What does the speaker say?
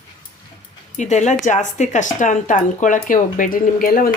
ಇದೆಲ್ಲ ಜಾಸ್ತಿ ಕಷ್ಟ ಅಂತ ಅಂದ್ಕೊಳ್ಳೋಕ್ಕೆ ಹೋಗಬೇಡ್ರಿ. ನಿಮಗೆಲ್ಲ ಒಂದು.